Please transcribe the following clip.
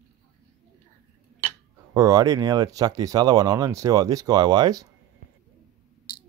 Alrighty, now let's chuck this other one on and see what this guy weighs.